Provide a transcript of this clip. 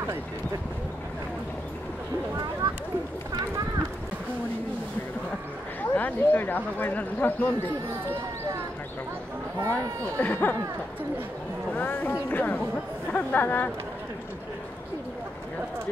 なんで一人であそこで飲んでるの。かわいそう。なんかおっさんだな。